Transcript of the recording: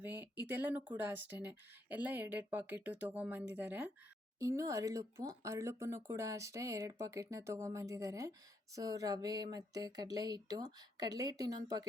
ಇದೆಲ್ಲನೂ ಕೂಡ ಅಷ್ಟೇ, ಎಲ್ಲ ಎರಡೆರಡು ಪಾಕೆಟು ತೊಗೊಂಬಂದಿದ್ದಾರೆ. ಇನ್ನು ಅರಳುಪ್ಪನ್ನು ಕೂಡ ಅಷ್ಟೇ 2 ಪಾಕೆಟ್ನ ತೊಗೊಂಬಂದಿದ್ದಾರೆ. ಸೊ ರವೆ ಮತ್ತು ಕಡಲೆ ಹಿಟ್ಟು ಇನ್ನೊಂದು ಪಾಕೆಟ್.